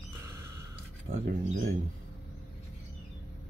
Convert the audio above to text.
Bugger indeed.